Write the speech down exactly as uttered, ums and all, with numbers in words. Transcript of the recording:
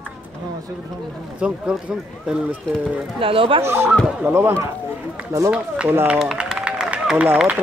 Son, ¿qué otros son? El, este, La loba. La, la loba. La loba o la, o la otra.